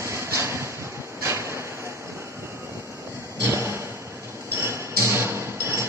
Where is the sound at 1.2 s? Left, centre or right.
Right.